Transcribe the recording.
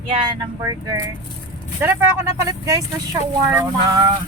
Yan, ang burger. Dala pa ako napalit guys na shawarma.